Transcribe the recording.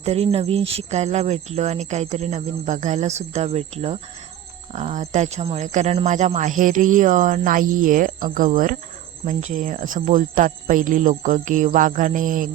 तरी नवीन शिकायला भेटलं आणि काहीतरी नवीन बघायलासुद्धा भेटलं. त्याच्यामुळे, कारण माझ्या माहेरी नाही आहे गवर. म्हणजे असं बोलतात पहिली लोकं की वाघाने.